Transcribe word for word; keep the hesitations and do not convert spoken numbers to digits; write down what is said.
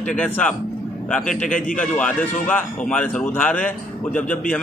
टिकैत साहब, राकेश टिकैत जी का जो आदेश होगा वो हमारे सर्वोद्धार है। वो जब जब भी हमें।